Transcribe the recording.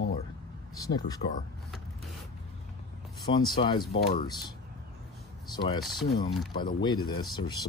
Snickers car. Fun size bars. So I assume by the weight of this, there's